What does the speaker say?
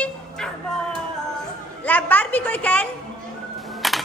La Barbie coi Ken.